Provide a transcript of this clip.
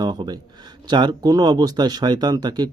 হবে। 4, কোনো অবস্থায় শয়তান তাকে